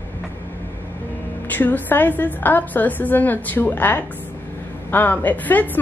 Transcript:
Two sizes up, so this is in a 2X. It fits.